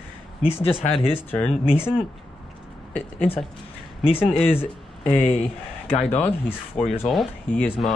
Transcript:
Neeson just had his turn. Neeson, inside. Neeson is a guide dog. He's 4 years old. He is my